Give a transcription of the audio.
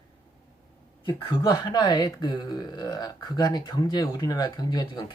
그거 하나의 그간의 경제, 우리나라 경제가 지금.